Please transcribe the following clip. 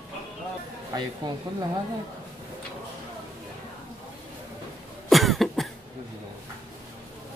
حيكون كل هذا.